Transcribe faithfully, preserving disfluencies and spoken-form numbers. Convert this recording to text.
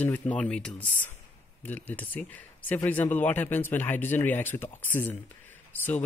With non-metals. Let us see. Say for example, what happens when hydrogen reacts with oxygen? So